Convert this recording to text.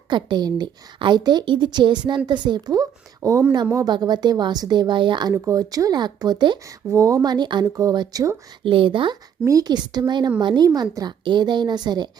కట్టేయండి. అయితే ఇది చేసినంతసేపు ఓం నమో భగవతే వాసుదేవాయ అనుకోవచ్చు, లేకపోతే ఓం అని అనుకోవచ్చు, లేదా మీకు ఇష్టమైన మనీ మంత్ర ఏదైనా సరే.